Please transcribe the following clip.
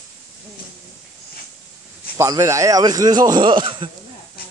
ปั่นไปไหนเอาไปคืนเขาเหอะ